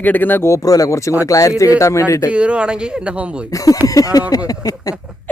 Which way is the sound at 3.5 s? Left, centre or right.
Left.